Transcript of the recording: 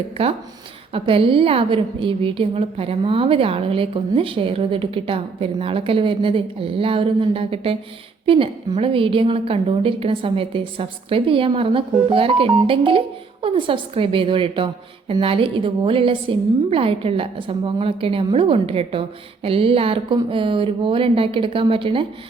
എടുക്കുക. അപ്പോൾ എല്ലാവരും ഈ വീഡിയോ നിങ്ങൾ പരമാവധി ആളുകളേക്കൊന്ന് ഷെയർ ചെയ്തെടുക്കട്ടോ. പെരുന്നാളൊക്കെ വരുന്നത്, എല്ലാവരും ഒന്ന് ഉണ്ടാക്കട്ടെ. പിന്നെ നമ്മൾ വീഡിയോകൾ കണ്ടുകൊണ്ടിരിക്കുന്ന സമയത്ത് സബ്സ്ക്രൈബ് ചെയ്യാൻ മറന്ന കൂട്ടുകാരൊക്കെ ഉണ്ടെങ്കിൽ ഒന്ന് സബ്സ്ക്രൈബ് ചെയ്തോളൂ കേട്ടോ. എന്നാൽ ഇതുപോലെയുള്ള സിമ്പിളായിട്ടുള്ള സംഭവങ്ങളൊക്കെയാണ് നമ്മൾ കൊണ്ടുവരട്ടോ. എല്ലാവർക്കും ഒരുപോലെ ഉണ്ടാക്കിയെടുക്കാൻ പറ്റണേ.